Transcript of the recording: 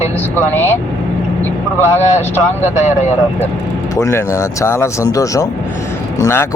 తెలుసుకొని ఇప్పుడు బాగా స్ట్రాంగ్ గా తయారయ్యారు వాళ్ళు. పోన్లే నాన్న, చాలా సంతోషం నాకు.